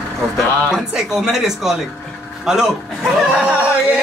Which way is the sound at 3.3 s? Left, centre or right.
Right.